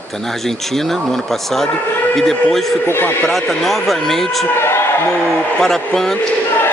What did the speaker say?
Na Argentina, no ano passado, e depois ficou com a prata novamente no Parapan.